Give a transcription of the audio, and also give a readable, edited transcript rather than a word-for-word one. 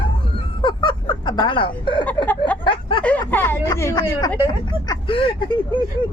അതാണോ?